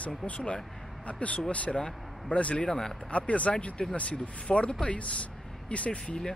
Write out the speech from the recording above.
Consular, a pessoa será brasileira nata, apesar de ter nascido fora do país e ser filha.